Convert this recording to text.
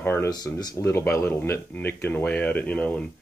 harness and just little by little nicking away at it, you know, and